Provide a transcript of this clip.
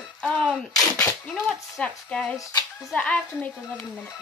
You know what sucks, guys? Is that I have to make 11-minute.